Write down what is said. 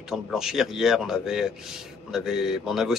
Le temps de blanchir. Hier, on avait mon.